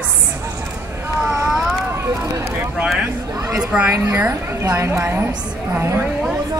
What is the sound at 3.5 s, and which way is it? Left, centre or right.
Speech, centre.